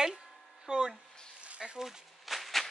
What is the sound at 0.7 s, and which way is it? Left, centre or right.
Speech, right.